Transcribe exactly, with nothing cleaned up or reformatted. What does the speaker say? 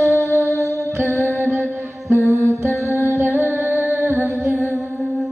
Shankara Nataraja.